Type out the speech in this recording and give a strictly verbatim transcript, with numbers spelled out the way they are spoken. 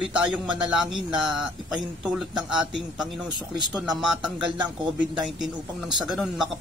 Tayong manalangin na ipahintulot ng ating Panginoong Kristo na matanggal na ang COVID nineteen upang nang sa ganun.